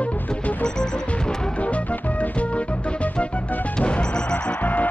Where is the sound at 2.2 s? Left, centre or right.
Left.